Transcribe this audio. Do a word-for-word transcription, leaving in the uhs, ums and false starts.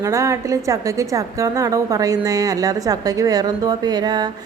ഞങ്ങളുടെ നാട്ടിൽ ചക്കയ്ക്ക് ചക്ക എന്നാണോ പറയുന്നത്, അല്ലാതെ ചക്കയ്ക്ക് വേറെന്തുവാ പേരാ?